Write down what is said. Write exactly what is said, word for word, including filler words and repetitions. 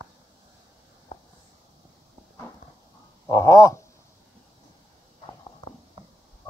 Oho.